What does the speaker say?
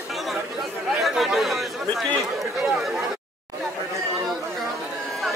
Mickey.